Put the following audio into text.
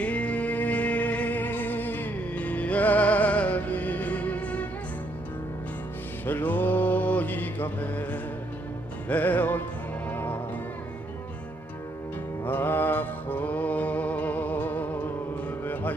יהיה לי שלא ייגמר לעולם. החול.